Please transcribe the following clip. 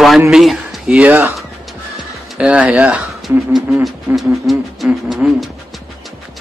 Find me, yeah.